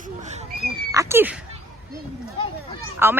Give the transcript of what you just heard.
Akif. Awak.